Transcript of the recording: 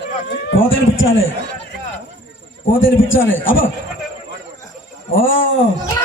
కోత వినిపించాలి, కోత వినిపించాలి. అబ్బా ఓ.